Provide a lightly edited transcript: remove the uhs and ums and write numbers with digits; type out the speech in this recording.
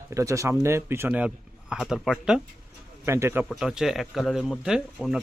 এটা হচ্ছে সামনে, পিছনে আর হাতার পাটটা। প্যান্টের কাপড়টা হচ্ছে এক কালারের মধ্যে। ওড়নাটা।